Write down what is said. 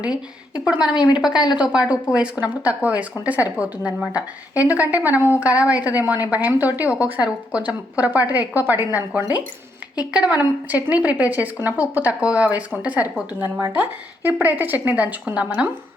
ఇప్పుడు మనం ఈ మిరపకాయలతో పాటు ఉప్పు వేసుకున్నప్పుడు తక్కువ వేసుకుంటే సరిపోతుందన్నమాట. ఎందుకంటే మనము ఖరాబ్ అవుతుందేమో అనే భయంతో ఒక్కొక్కసారి ఉప్పు కొంచెం పొరపాటుగా ఎక్కువ పడింది అనుకోండి. ఇక్కడ మనం చట్నీ ప్రిపేర్ చేసుకున్నప్పుడు ఉప్పు తక్కువగా వేసుకుంటే సరిపోతుందన్నమాట. ఇప్పుడైతే చట్నీ దంచుకుందాం మనం.